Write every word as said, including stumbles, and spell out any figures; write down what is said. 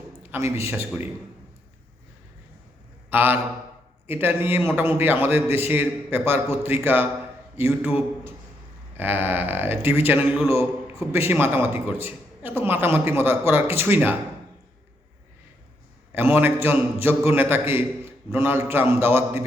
আমি বিশ্বাস করি। আর এটা নিয়ে মোটামুটি আমাদের দেশের পেপার পত্রিকা, ইউটিউব, টিভি চ্যানেলগুলো খুব বেশি মাতামাতি করছে। এত মাতামাতি মতা করার কিছুই না। এমন একজন যোগ্য নেতাকে ডোনাল্ড ট্রাম্প দাওয়াত দিবে।